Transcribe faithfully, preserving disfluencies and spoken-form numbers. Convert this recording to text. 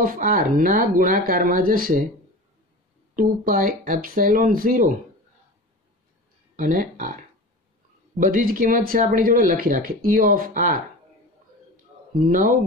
Of R ના ગુણાકારમાં જશે two pi epsilon zero અને આર. બધી જ કિંમત છે આપણી જોડે, લખી રાખે. ઈ ઓફ આર નવ.